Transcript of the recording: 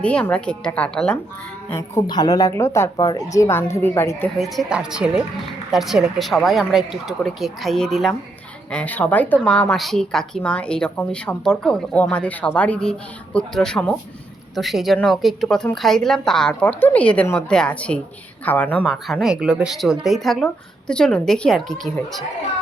দিয়ে আমরা কেকটা কাটালাম। খুব ভালো লাগলো। তারপর যে বান্ধবীর বাড়িতে হয়েছে তার ছেলেকে সবাই আমরা একটু একটু করে কেক খাইয়ে দিলাম। সবাই তো মা, মাসি, কাকিমা এইরকমই সম্পর্ক, ও আমাদের সবারই পুত্র সম। তো সেই জন্য ওকে একটু প্রথম খাইয়ে দিলাম, তারপর তো নিজেদের মধ্যে আছেই খাওয়ানো মাখানো, এগুলো বেশ চলতেই থাকলো। তো চলুন দেখি আর কি কি হয়েছে।